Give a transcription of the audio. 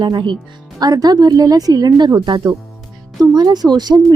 नाही. अर्धा भरलेला सिलेंडर होता तो. तुम्हाला सोशल.